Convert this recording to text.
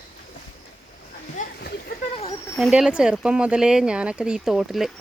എന്റെ എല്ലാം ചെറുപ്പം മുതലേ ഞാനൊക്കെ ഈ തോട്ടിൽ.